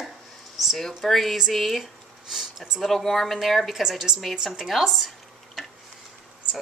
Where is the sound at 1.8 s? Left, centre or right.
Centre.